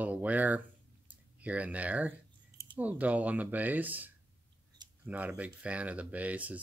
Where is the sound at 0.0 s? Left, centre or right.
Centre.